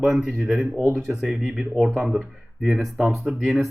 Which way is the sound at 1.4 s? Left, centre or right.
Centre.